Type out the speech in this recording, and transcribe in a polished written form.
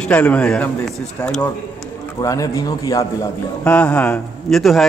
Style में है यार। एकदम देसी स्टाइल और पुराने दिनों की याद दिला दिया। हाँ हाँ, ये तो है।